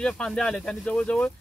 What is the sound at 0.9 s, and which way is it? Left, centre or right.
Speech, left.